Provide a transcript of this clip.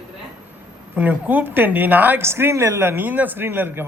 உன்னை கூப்பிட்டேன்டி, நான் ஸ்க்ரீனில் இல்லை, நீ தான் ஸ்க்ரீனில் இருக்க.